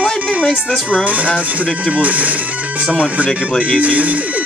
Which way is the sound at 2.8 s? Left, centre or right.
Right.